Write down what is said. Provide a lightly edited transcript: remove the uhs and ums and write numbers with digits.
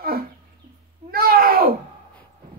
No!